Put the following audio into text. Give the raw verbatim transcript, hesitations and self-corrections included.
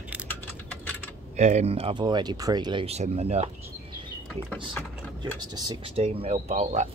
And I've already pre-loosened the nut. It's just a sixteen mil bolt that.